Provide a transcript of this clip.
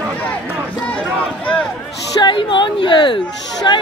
Shame on you. Shame.